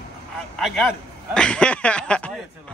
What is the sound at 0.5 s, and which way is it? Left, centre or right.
A man's voice, centre.